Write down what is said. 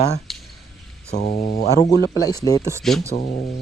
So arugula pala is lettuce din. So